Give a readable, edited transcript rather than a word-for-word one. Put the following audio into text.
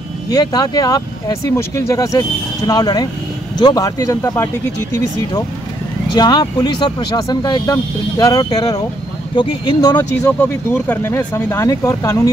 ये था कि आप ऐसी मुश्किल जगह से चुनाव लड़ें जो भारतीय जनता पार्टी की जीती हुई सीट हो, जहां पुलिस और प्रशासन का एकदम डर और टेरर हो, क्योंकि इन दोनों चीज़ों को भी दूर करने में संवैधानिक और कानूनी।